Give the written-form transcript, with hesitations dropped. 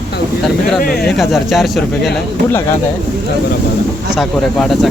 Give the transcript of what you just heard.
तर मित्रांनो, 1400 रुपये गेलाय. कुठला कांदा आहे? साकोरे पाडाचा.